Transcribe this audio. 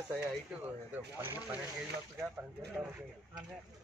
Height 12 కేజీలు వస్తుందిగా, 12 కేజీలు.